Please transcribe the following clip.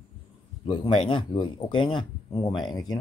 Lưỡi của mẹ nhá, lưỡi ok nhá, không có mẹ này kia.